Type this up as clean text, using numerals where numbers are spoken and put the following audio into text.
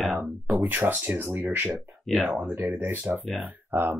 But we trust his leadership, you know, on the day-to-day stuff. Yeah.